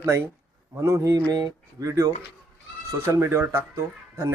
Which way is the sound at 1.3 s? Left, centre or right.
Right.